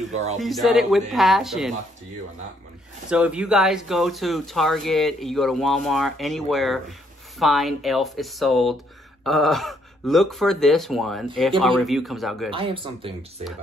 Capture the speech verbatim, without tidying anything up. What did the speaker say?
Girl. He said it with passion. Good luck to you on that one. So if you guys go to Target, you go to Walmart, anywhere fine Elf is sold, uh, look for this one if yeah, our review comes out good. I have something to say about